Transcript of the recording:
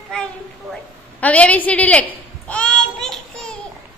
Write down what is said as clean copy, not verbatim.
હવે ABCD લેખ.